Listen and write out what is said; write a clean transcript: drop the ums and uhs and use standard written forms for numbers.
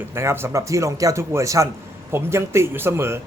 นะครับสำหรับที่รองแก้วทุกเวอร์ชั่น ผมยังติอยู่เสมอ